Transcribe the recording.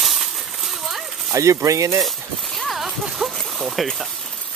Wait, what? Are you bringing it? Yeah. Oh my god.